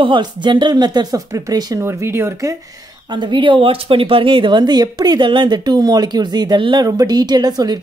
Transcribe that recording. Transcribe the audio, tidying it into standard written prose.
Alcohols general methods of preparation ஒரு video இருக்குது. அந்த வீடியோ வாட்ச் பண்ணி பாருங்கள். இது வந்து எப்படி இதெல்லாம் இந்த டூ மாலிக்யூல்ஸ் இதெல்லாம் ரொம்ப டீட்டெயிலாக சொல்லியிருப்பேன்.